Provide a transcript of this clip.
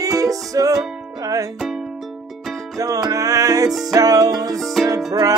Surprised. Don't act so surprised.